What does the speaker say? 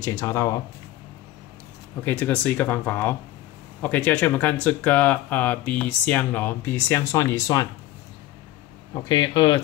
检查到哦。OK，这个是一个方法哦。OK，接下去我们看这个B 项哦，B 项算一算。OK，2。